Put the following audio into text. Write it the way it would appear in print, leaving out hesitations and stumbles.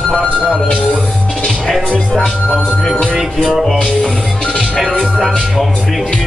Back alone. Henry Stack come fi break your bone. Henry Stack come fi.